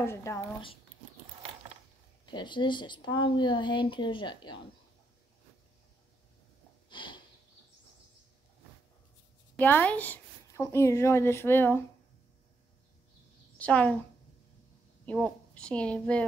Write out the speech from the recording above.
$1,000. Because this is probably heading to the junkyard. Guys, hope you enjoyed this video. Sorry you won't see any video.